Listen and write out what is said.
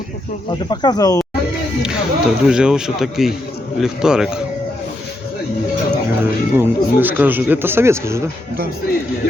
А ты показывал? Так, друзі, ось такий ліхтарик. Ну, не скажу. Это советский же, да? Да.